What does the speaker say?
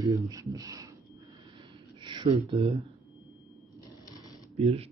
Görüyor musunuz? Şurada bir